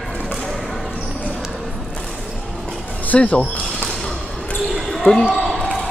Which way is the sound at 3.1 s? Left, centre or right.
Left.